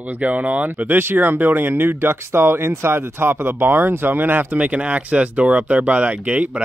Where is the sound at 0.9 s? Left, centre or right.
Right.